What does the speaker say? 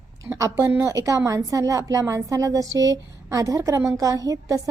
आपण एका माणसाला, आपल्या माणसाला जसे आधार क्रमांक आहे तसा.